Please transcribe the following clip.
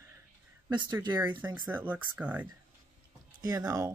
Mr. Jerry thinks that looks good. You know.